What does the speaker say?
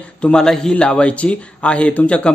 तुम्हाला ही लावायची आहे. तुमच्या.